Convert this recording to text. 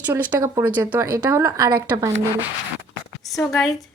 40 টাকা পড়ে যেত। আর এটা হলো আর একটা প্যান্ডেল। So guys,